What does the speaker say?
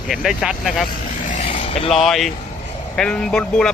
เห็นได้ชัดนะครับ เป็นรอย เป็นบนบูร